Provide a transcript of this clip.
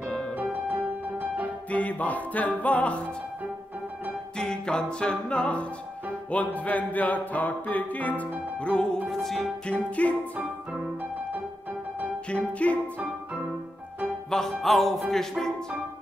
Die Wachtel wacht die ganze Nacht und wenn der Tag beginnt, ruft sie: Kind, Kind, Kind, Kind, wach auf geschwind.